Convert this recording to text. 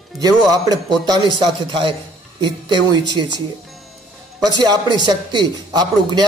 જેવો આપણે પોતાની સાથે થાય તેવું ઈચ્છીએ છીએ. પછી આપણી શક્તિ, આપણું જ્ઞાન.